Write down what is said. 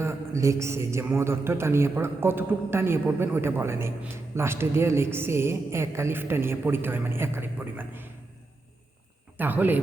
লিখছে যে মদ অর্থ টানিয়ে পড়া, কতটুকু টানিয়ে পড়বেন ওইটা বলে নেই। লাস্টে দিয়ে লিখছে এক আলিফ টানিয়ে পড়িতে হয়, মানে এক আলিফ পরিমাণ। তাহলে।